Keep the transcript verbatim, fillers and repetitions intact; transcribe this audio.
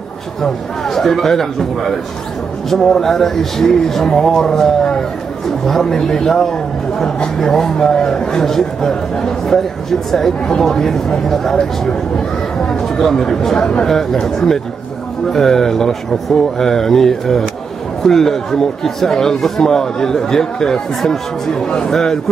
شكرا. كلمة الجمهور العرائشي. الجمهور العرائشي جمهور بهرني الليلة، وكنقول لهم أنا جد فرح وجد سعيد بالحضور ديالي في مدينة العرائش اليوم. شكرا مهدي. آه نعم مهدي، آه رشعوفو آه يعني آه كل الجمهور كيتساءل على البصمة ديال ديالك في الفن. آه.